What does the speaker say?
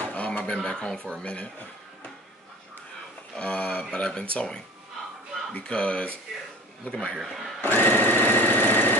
I've been back home for a minute. But I've been sewing because look at my hair.